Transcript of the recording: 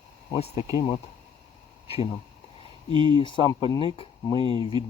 Ось таким от чином. І сам пальник ми від.